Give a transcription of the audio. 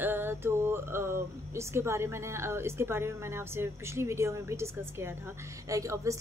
तो इसके बारे में मैंने आपसे पिछली वीडियो में भी डिस्कस किया था कि ऑब्वियसली।